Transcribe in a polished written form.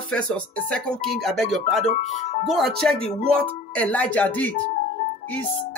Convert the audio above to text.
First or Second King, I beg your pardon. Go and check the what Elijah did. Is